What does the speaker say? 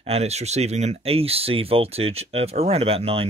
and it's receiving an AC voltage of around about 9